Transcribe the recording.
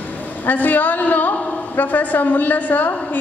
As we all know, Professor Mulla sir, he